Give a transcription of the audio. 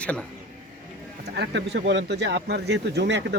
না। আচ্ছা, আরেকটা বিষয় বলেন তো যে আপনার যেহেতু জমি একদম।